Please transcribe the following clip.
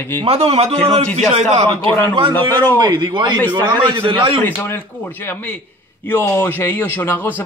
Ma dove? Ma tu non che non ci sia stato ancora nulla, però io non vedo Higuain con la maglia della Juve. Mi ha preso nel cuore, cioè a me, io c'ho una cosa.